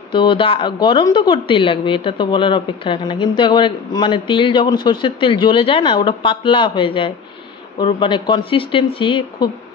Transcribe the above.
তো গরম তো করতেই লাগবে, এটা তো বলার অপেক্ষা রাখে না। কিন্তু একবারে মানে তেল যখন সর্ষের তেল জ্বলে যায় না, ওটা পাতলা হয়ে যায়, ওর মানে কনসিস্টেন্সি খুব।